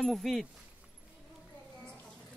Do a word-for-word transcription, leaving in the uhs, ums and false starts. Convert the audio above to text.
مفيد.